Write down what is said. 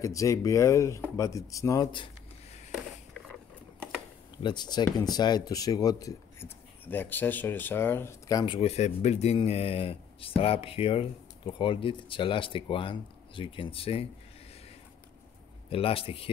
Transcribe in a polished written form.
A JBL, but it's not. Let's check inside to see what the accessories are. It comes with a built-in strap here to hold it. It's elastic one, as you can see. Elastic.